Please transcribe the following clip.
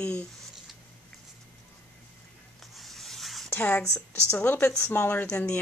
The tags just a little bit smaller than the